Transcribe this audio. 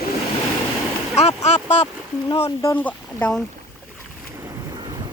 Up, up, up. No, don't go down.